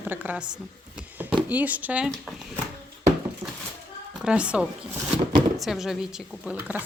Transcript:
Прекрасно. І ще кросовки. Це вже Віті купили.